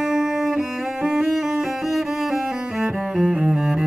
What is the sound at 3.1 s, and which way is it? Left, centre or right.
Cello, centre.